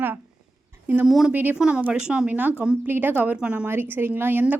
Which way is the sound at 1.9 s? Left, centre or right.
Centre.